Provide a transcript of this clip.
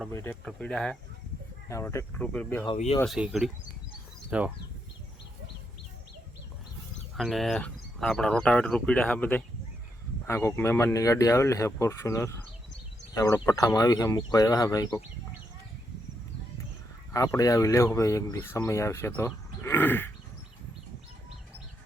બે ટ્રેક્ટર પીડ્યા છે. આપણે ટ્રેક્ટર ઉપર બે આવી એવા છે ઘડી જો. અને આપણા રોટાવેટર પીડ્યા છે બધા. આ કોઈક મહેમાનની ગાડી આવેલી છે ફોર્ચ્યુનર, એ આપણા પઠ્ઠામાં આવી છે, મૂકવા આવ્યા છે ભાઈ કોક. આપણે આવી લેવું ભાઈ, એક દી સમય આવશે તો.